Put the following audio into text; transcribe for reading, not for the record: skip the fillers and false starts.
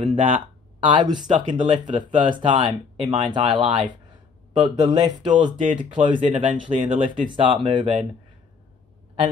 That I was stuck in the lift for the first time in my entire life. But the lift doors did close in eventually and the lift did start moving. And